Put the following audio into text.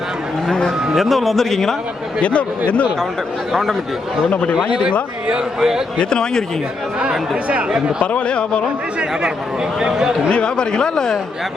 எந்த ஊரில் வந்திருக்கீங்களா? எந்த ஊர்? கவுண்டம்பட்டி. ஒன்றப்பட்டி. வாங்கிட்டீங்களா? எத்தனை வாங்கியிருக்கீங்க? ரெண்டு. பரவாயில்லையா வியாபாரம்? வியாபாரம். நீ வியாபாரிங்களா இல்லை?